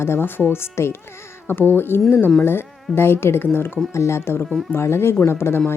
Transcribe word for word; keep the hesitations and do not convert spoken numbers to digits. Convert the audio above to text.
അഥവാ Fox tail. അപ്പോൾ ഇന്ന് നമ്മൾ ഡയറ്റ് എടുക്കുന്നവർക്കും അല്ലാത്തവർക്കും വളരെ ഗുണപ്രദമായ.